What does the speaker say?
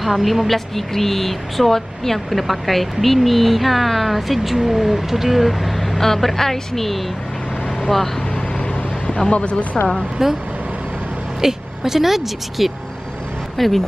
Faham, 15 degree. So ni aku kena pakai beanie. Ha, sejuk. So dia berais ni. Wah, gambar besar-besar tu. Eh, macam Najib sikit. Mana pintu?